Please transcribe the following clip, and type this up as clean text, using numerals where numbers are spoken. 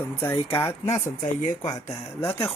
สนใจการ์ดน่าสนใจเยอะกว่าแต่แล้วแต่